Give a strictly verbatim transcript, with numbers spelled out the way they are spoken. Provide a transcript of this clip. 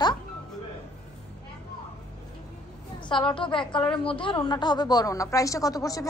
সালোয়ারটাও back কালারের মধ্যে আর ওড়নাটা হবে বড় না। প্রাইসটা কত পড়ছে?